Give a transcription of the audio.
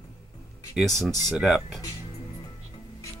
Isn't set up.